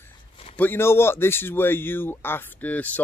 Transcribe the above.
But you know what? This is where you have to